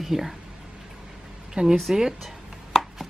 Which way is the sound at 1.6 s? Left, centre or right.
Right.